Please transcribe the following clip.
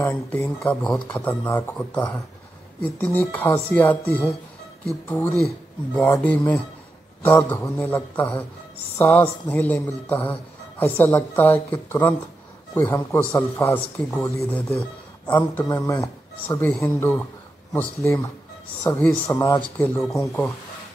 19 का बहुत खतरनाक होता है। इतनी खांसी आती है कि पूरी बॉडी में दर्द होने लगता है, सांस नहीं ले मिलता है। ऐसा लगता है कि तुरंत कोई हमको सल्फास की गोली दे दे। अंत में मैं सभी हिंदू, मुस्लिम, सभी समाज के लोगों को।